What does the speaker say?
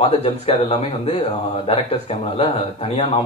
பார்த்த jump scare எல்லாமே வந்து டேரக்டர்ஸ் கேமரால தனியாக நான்.